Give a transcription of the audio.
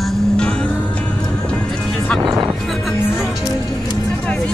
继续唱。